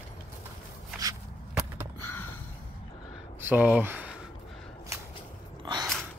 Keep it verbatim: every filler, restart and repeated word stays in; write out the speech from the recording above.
So.